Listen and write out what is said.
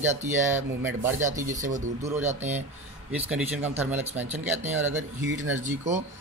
जाती है, मूवमेंट बढ़ जाती है, जिससे वो दूर दूर हो जाते हैं। इस कंडीशन को हम थर्मल एक्सपेंशन कहते हैं। और अगर हीट एनर्जी को